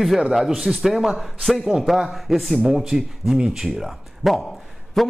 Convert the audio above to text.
Verdade o sistema, sem contar esse monte de mentira. Bom, vamos